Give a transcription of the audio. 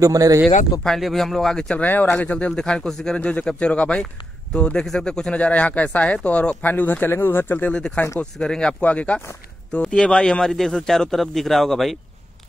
बने रहिएगा। तो फाइनली अभी हम लोग आगे चल रहे हैं और आगे चलते चलते दिखाने की कोशिश करें जो जो कैप्चर होगा भाई। तो देख सकते हैं कुछ नज़ारा यहाँ कैसा है। तो और फाइनली उधर चलेंगे, उधर चलते चलते दिखाने की कोशिश करेंगे आपको आगे का। तो ये भाई हमारी देख सकते चारों तरफ दिख रहा होगा भाई।